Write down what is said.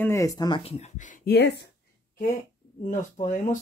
De esta máquina, y es que nos podemos